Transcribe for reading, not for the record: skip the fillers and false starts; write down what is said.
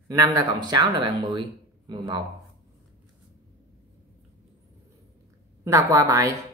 5 ta cộng 6 là bằng 10, 11. Chúng ta qua bài.